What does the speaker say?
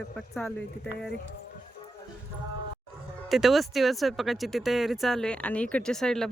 स्वयंपाक चालू आहे, ती तयारी. तिथं वस्तीवर स्वयंपाकाची ती तयारी चालू आहे आणि इकडच्या साईडला.